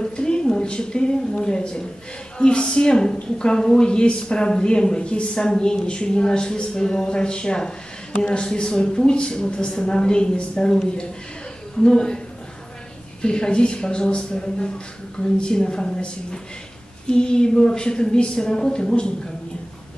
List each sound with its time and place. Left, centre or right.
0.0 s a woman's voice: left
11.8 s speech: centre
13.2 s a woman's voice: left